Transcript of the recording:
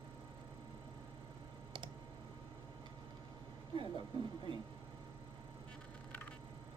Yeah, look, continue.